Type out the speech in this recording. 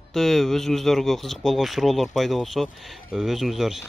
Өзүңүздөргө кызык болгон суроолор пайда болсо, өзүңүздөр.